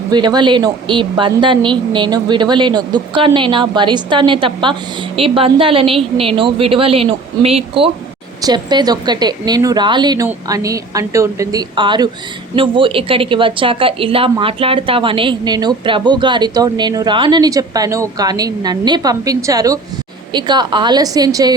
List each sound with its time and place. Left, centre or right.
0.1 s a woman's voice: centre